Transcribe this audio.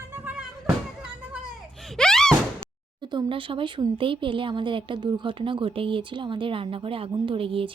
তো তোমরা সবাই শুনতেই পেলে আমাদের একটা দুর্ঘটনা ঘটে গিয়েছিল, আমাদের রান্নাঘরে আগুন ধরে গিয়েছিল।